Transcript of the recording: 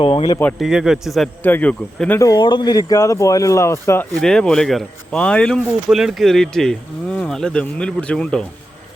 സ്ട്രോങ്ങിൽ പട്ടികയൊക്കെ വെച്ച് സെറ്റാക്കി വെക്കും. എന്നിട്ട് ഓടൊന്നും വിരിക്കാതെ പോയാലുള്ള അവസ്ഥ ഇതേപോലെ കയറും. പായലും പൂപ്പലും കയറിയിട്ട് നല്ല ദമ്മിൽ പിടിച്ചുകൊണ്ടോ.